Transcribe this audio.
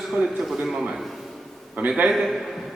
Сходиться в один момент. Пам'ятаєте?